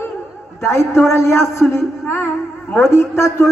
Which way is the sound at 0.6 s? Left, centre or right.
Left.